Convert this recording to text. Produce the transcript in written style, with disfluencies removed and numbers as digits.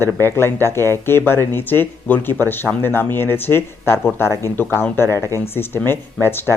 ব্যাকলাইনটাকে একেবারে নিচে গোলকিপারের সামনে নামিয়ে এনেছে। তারপর তারা কিন্তু কাউন্টার অ্যাটাকিং সিস্টেমে ম্যাচটা।